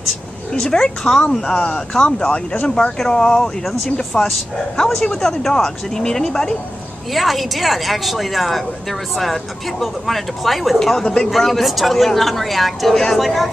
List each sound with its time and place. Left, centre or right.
0.6 s speech: centre
2.2 s speech: left
3.1 s speech: left
7.2 s speech: centre
10.8 s speech: centre